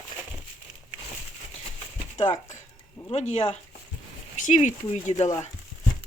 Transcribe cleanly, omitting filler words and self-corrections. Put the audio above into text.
Так, вроді я всі відповіді дала.